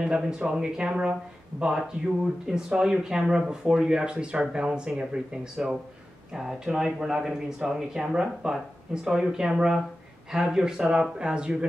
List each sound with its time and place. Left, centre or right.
0.0 s speech: centre